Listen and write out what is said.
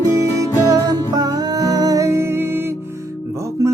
ดีเกินไป บอกมา